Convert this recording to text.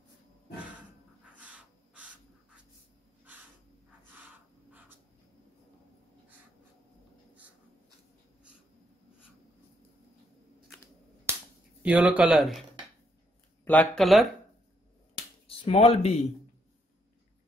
Yellow color, black color, small b.